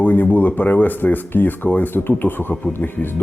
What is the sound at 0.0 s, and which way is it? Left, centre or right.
Speech, left.